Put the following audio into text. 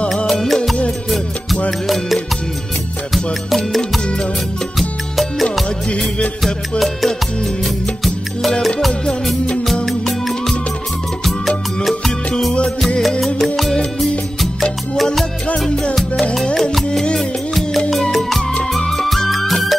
කාලයට මරණෙත් සැපත් නම් මා ජීවිත සැපතක් ලැබ ගන්නම්. නොසිතුව දේ වේවි වළකන්න බැහැනේ.